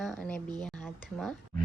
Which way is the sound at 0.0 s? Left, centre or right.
Centre.